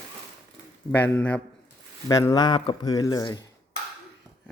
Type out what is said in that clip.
แบนครับ แบนราบกับพื้นเลย